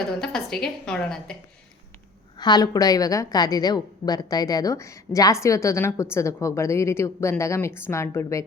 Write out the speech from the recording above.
ಅಂತ ಫಸ್ಟಿಗೆ ನೋಡೋಣಂತೆ. ಹಾಲು ಕೂಡ ಇವಾಗ ಕಾದಿದೆ, ಉಕ್ಕು ಬರ್ತಾ ಇದೆ. ಅದು ಜಾಸ್ತಿ ಹೊತ್ತು ಅದನ್ನು ಕುದಿಸೋದಕ್ಕೆ ಹೋಗಬಾರ್ದು. ಈ ರೀತಿ ಉಕ್ಕು ಬಂದಾಗ ಮಿಕ್ಸ್ ಮಾಡಿಬಿಡ್ಬೇಕು.